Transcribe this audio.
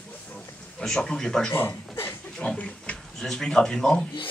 Surtout que j'ai pas le choix. Bon, je vous explique rapidement.